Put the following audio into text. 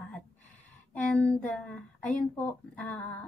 And ayun po,